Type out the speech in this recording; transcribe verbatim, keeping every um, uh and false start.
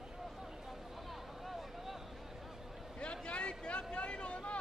Quédate ahí, quédate ahí los demás.